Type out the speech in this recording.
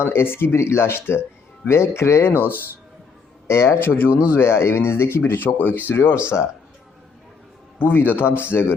Eski bir ilaçtı. Ve Krenos, eğer çocuğunuz veya evinizdeki biri çok öksürüyorsa bu video tam size göre.